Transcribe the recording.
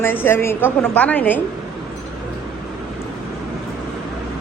বানাইছি, আমি কখনো বানাই নাই।